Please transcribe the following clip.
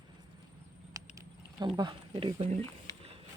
అబ్బా, విరిగిపోయింది.